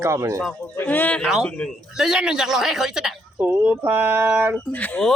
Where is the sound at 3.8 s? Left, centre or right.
Right.